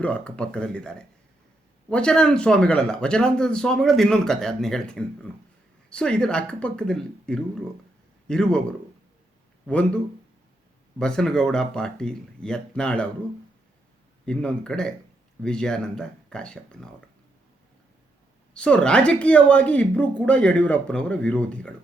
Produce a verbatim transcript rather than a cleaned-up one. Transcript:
ಅಕ್ಕಪಕ್ಕದಲ್ಲಿದ್ದಾರೆ. ವಚನಾನಂದ ಸ್ವಾಮಿಗಳಲ್ಲ, ವಚನಾನಂದ ಸ್ವಾಮಿಗಳದ್ದು ಇನ್ನೊಂದು ಕತೆ, ಅದನ್ನ ಹೇಳ್ತೀನಿ ನಾನು. ಸೊ ಇದರ ಅಕ್ಕಪಕ್ಕದಲ್ಲಿ ಇರುವರು ಇರುವವರು ಒಂದು ಬಸನಗೌಡ ಪಾಟೀಲ್ ಯತ್ನಾಳ್ ಅವರು, ಇನ್ನೊಂದು ಕಡೆ ವಿಜಯಾನಂದ ಕಾಶಪ್ಪನವರು. ಸೊ ರಾಜಕೀಯವಾಗಿ ಇಬ್ಬರೂ ಕೂಡ ಯಡಿಯೂರಪ್ಪನವರ ವಿರೋಧಿಗಳು.